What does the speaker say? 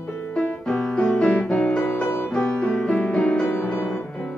(no speech)